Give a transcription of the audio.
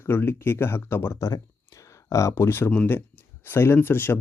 Cake ಹಾಕ್ತಾ ಬರ್ತಾರೆ ಪೊಲೀಸರ ಮುಂದೆ. ಸೈಲೆನ್ಸರ್ ಶಬ್ದ.